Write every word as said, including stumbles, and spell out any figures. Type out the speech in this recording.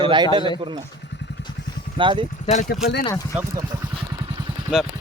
Rider आहे पूर्ण ना आधी. त्याला चप्पल दे ना. नको चप्पल. धर.